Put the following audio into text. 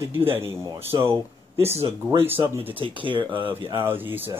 To do that anymore. So this is a great supplement to take care of your allergies, to